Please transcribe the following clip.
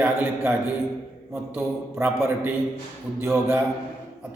ಆಗಲಿಕ್ಕಾಗಿ ಮತ್ತು ಪ್ರಾಪರ್ಟಿ, ಉದ್ಯೋಗ.